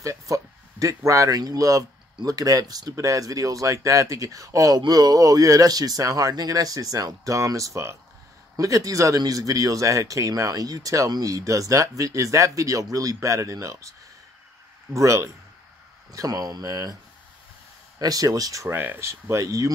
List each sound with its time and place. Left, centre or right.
0.0 s speech: right
15.0 s speech: right
16.1 s speech: right
17.9 s speech: right
18.7 s speech: right
18.9 s speech: right